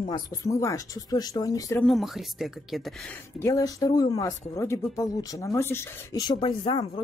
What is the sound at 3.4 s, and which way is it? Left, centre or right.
Speech, centre.